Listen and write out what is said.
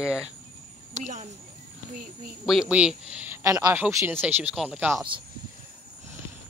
Yeah. And I hope she didn't say she was calling the cops.